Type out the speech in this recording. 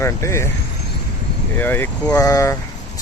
అంటే ఎక్కువ.